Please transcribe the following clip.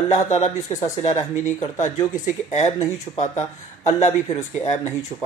अल्लाह ताला भी उसके साथ सिला रहमी नहीं करता। जो किसी के ऐब नहीं छुपाता, अल्लाह भी फिर उसके ऐब नहीं छुपाता।